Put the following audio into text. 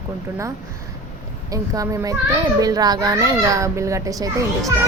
అనుకుంటున్నా. ఇంకా మేమైతే బిల్ రాగానే ఇంకా బిల్ కట్టేసి అయితే ఇంటికి స్టార్ట్.